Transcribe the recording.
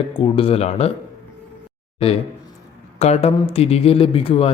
കൂടുതലാണ്. കടം തിരികെ ലഭിക്കുവാൻ.